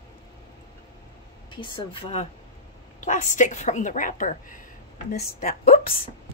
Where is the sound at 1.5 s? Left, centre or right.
Centre.